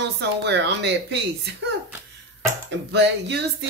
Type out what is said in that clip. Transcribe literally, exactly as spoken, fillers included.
Somewhere. I'm at peace. But you still.